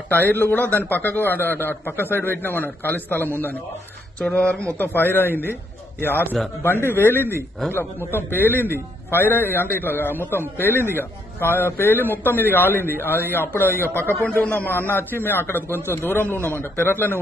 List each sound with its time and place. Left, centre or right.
0.1 s a man's voice: left
4.3 s speech: centre
4.7 s a man's voice: left